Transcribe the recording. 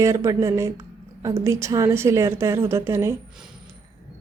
Layer पडणार नाहीत, अगदी छान असे लेअर तयार होतात त्याने.